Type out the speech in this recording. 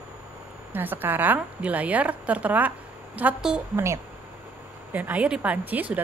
Nah, sekarang di layar tertera 1 menit. Dan air di panci sudah